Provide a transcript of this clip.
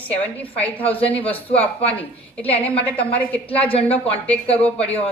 75,000ની વસ્તુ આપવાની, એટલે એને માટે તમારે કેટલા જણનો કોન્ટેક્ટ કરવો પડ્યો?